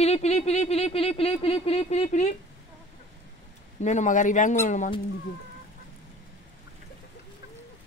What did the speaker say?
Pili, pili, pili, pili, pili, pili, pili, pili, pili, pili. Almeno magari vengono e lo mangiano di più.